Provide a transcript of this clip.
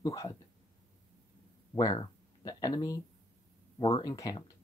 Uhud, where the enemy were encamped.